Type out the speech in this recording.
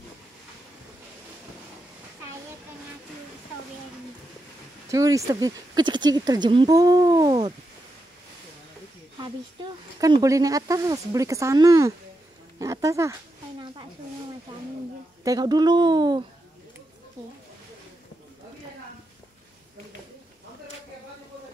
Saya tengah curi strawberry. Curi strawberry. Kecil-kecil terjemput. Habis tu? Kan boleh naik atas, boleh ke sana. Naik atas lah. Saya nampak semua macam ni je. Tengok dulu. Okey.